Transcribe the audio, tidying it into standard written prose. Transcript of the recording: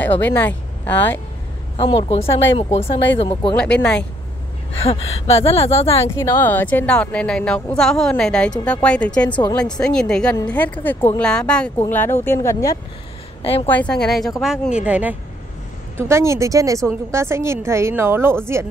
Ở bên này. Đấy. Không, một cuống sang đây, một cuống sang đây, rồi một cuống lại bên này. Và rất là rõ ràng khi nó ở trên đọt này này nó cũng rõ hơn này. Đấy, chúng ta quay từ trên xuống là sẽ nhìn thấy gần hết các cái cuống lá, ba cái cuống lá đầu tiên gần nhất. Đây, em quay sang cái này cho các bác nhìn thấy này. Chúng ta nhìn từ trên này xuống chúng ta sẽ nhìn thấy nó lộ diện.